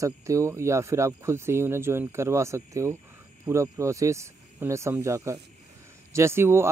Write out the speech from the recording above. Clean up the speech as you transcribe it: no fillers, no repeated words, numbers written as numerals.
सकते हो या फिर आप खुद से ही उन्हें ज्वाइन करवा सकते हो, पूरा प्रोसेस उन्हें समझाकर। जैसी वो।